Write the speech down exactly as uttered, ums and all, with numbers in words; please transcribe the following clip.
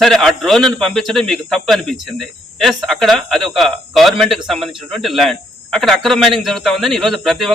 సరే, ఆ డ్రోన్ పంపించడం మీకు తప్పు అనిపించింది. ఎస్, అక్కడ అది ఒక గవర్నమెంట్ కి సంబంధించినటువంటి ల్యాండ్. అక్కడ అక్రమ మైనింగ్ జరుగుతా ఉందని ఈరోజు ప్రతి.